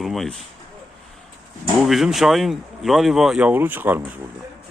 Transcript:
Durmayız. Bu bizim Şahin galiba yavru çıkarmış burada.